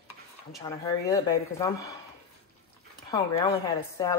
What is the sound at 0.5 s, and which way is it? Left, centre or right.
Speech, centre.